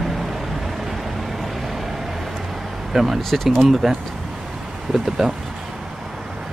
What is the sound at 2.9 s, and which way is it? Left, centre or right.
Speech, centre.